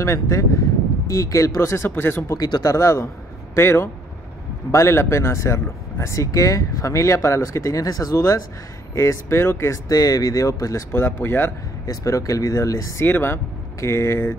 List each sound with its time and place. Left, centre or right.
0.0 s speech: left
2.3 s speech: left
2.7 s speech: left
9.8 s speech: left
10.9 s speech: left
11.9 s speech: left
13.0 s speech: left
13.7 s speech: left